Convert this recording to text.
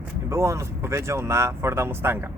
I był on odpowiedzią na Forda Mustanga.